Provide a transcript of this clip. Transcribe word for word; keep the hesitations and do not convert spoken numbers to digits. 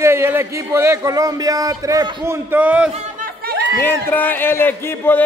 Y el equipo de Colombia, tres puntos. Mientras el equipo de